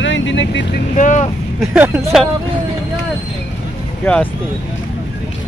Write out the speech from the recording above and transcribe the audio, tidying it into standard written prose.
Ano, hindi nagtitinda. Gasti.